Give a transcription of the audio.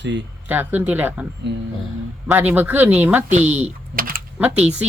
4 จ้ะ คืนที่แรกนั่น บัดนี้เมื่อคืนนี้มาตี 4